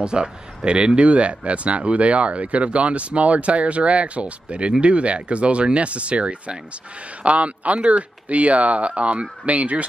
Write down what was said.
Up. They didn't do that. That's not who they are. They could have gone to smaller tires or axles. They didn't do that because those are necessary things. Under the mangers,